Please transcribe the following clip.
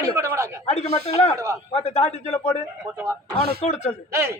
அடிக்க மாட்டேன்ல? மத்த தாட்டி கீழே போடு. அவனை கூட சொல்லு. டேய்.